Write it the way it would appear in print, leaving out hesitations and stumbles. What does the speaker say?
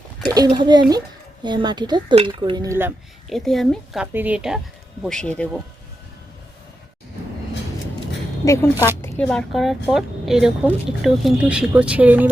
তো এইভাবে আমি মাটিটা তৈরি করে নিলাম। এতে আমি কাপের এটা বসিয়ে দেব। দেখুন, কাপ থেকে বার করার পর এরকম একটু কিন্তু শিকড় ছেড়ে নি।